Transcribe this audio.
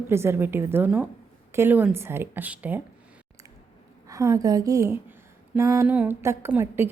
ಪ್ರಿಸರ್ವೇಟಿವ್ದು ಕೆಲವೊಂದು ಸಾರಿ ಅಷ್ಟೇ. ಹಾಗಾಗಿ ನಾನು ತಕ್ಕ ಮಟ್ಟಿಗೆ.